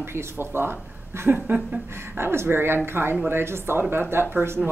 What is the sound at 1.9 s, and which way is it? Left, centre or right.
A woman's voice, right.